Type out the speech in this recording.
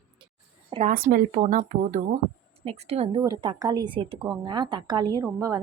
Raw smell போனால் போதும். Next வந்து ஒரு தக்காளி சேர்த்துக்கோங்க. தக்காளியும் ரொம்ப.